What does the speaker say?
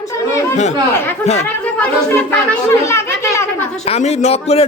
এখন আরেকটা কথা শুনেন, কাকা শুনেন, লাগে কি লাগে না? আমি নক করে।